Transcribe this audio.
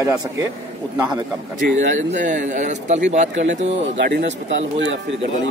जा सके उतना हमें कम करना। जी, अगर अस्पताल की बात कर लें तो गार्डिन अस्पताल हो या फिर गर्दनी।